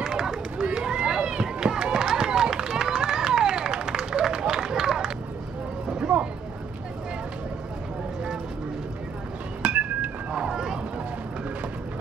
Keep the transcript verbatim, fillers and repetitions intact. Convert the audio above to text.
Come on.